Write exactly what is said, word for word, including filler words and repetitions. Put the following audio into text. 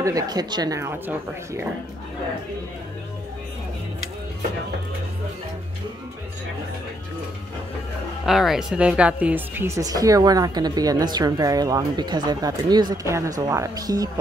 To the kitchen now, it's over here. All right, so they've got these pieces here. We're not gonna be in this room very long because they've got the music and there's a lot of people.